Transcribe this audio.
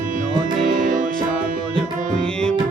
নদী ও সাগর হয়ে।